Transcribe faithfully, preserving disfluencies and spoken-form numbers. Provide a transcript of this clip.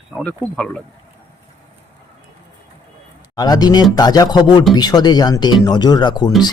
আমাদের খুব ভালো লাগে। সারাদিনের তাজা খবর বিশদে জানতে নজর রাখুন।